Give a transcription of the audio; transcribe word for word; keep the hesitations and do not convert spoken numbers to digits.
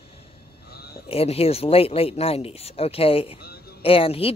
In his late, late nineties, okay? And he